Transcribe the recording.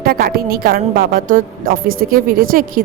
কাটিনি, কারণ বাবা তো অফিস থেকে ফিরেছে, খিদে।